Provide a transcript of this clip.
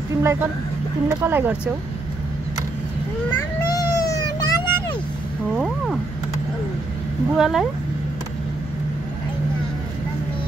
तिमीले कसलाई गर्छौ? हो, बुवालाई?